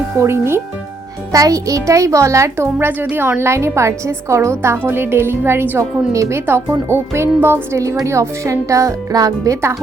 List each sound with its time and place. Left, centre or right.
0.2 s a woman's voice: right
1.3 s a child's voice: right
2.7 s a woman's voice: right
6.1 s a child's voice: right
6.4 s a woman's voice: right